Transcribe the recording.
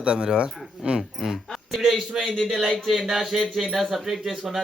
మీరు. వీడియో ఇష్టమైంది అంటే లైక్ చేయండి, షేర్ చేయండి, సబ్స్క్రైబ్ చేసుకోండి.